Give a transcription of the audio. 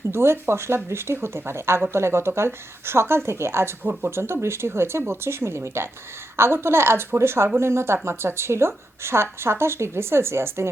দু এক পশলা বৃষ্টি হতে পারে। আগরতলায় গতকাল সকাল থেকে আজ ভোর পর্যন্ত বৃষ্টি হয়েছে 32 মিলিমিটার। আগরতলায় আজ ভোরে সর্বনিম্ন তাপমাত্রা ছিল 27 ডিগ্রি সেলসিয়াস। দিনের।